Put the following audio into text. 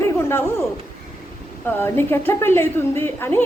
ఉండవు, నీకు ఎట్లా పెళ్ళి అవుతుంది అని.